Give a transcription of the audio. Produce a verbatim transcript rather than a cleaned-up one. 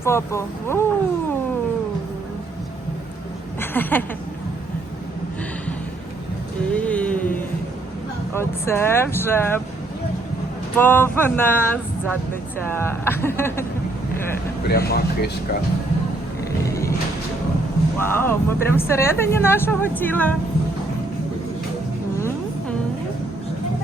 Попу. У. І оце вже повна задниця. Пряма кишка. Вау, ми прямо всередині нашого тіла. М-м.